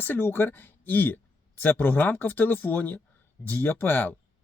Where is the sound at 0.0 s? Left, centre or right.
Left.